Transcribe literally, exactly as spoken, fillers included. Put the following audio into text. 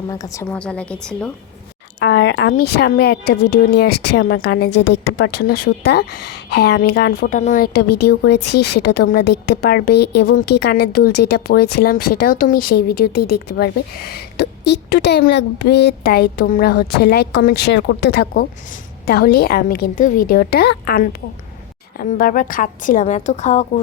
আমার কাছে মজা লেগেছিল। আর আমি সামনে একটা ভিডিও নিয়ে আসছি, আমার কানে যে দেখতে পাচ্ছ না সুতা, হ্যাঁ আমি কান ফোটানোর একটা ভিডিও করেছি, সেটা তোমরা দেখতে পারবে, এবং কি কানের দুল যেটা পরেছিলাম সেটাও তুমি সেই ভিডিওতেই দেখতে পারবে। তো একটু টাইম লাগবে, তাই তোমরা হচ্ছে like comment share করতে থাকো, তাহলে আমি কিন্তু ভিডিওটা আনবো। আমি বারবার খাচ্ছিলাম, এত খাওয়া।